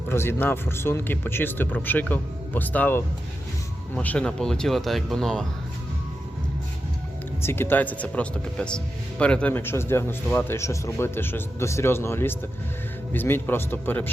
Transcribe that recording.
Роз'єднав форсунки, почистив, пропшикав, поставив. Машина полетіла та якби нова. Ці китайці — це просто капець. Перед тим, як щось діагностувати і щось робити, щось до серйозного лізти, візьміть просто перепшикайте.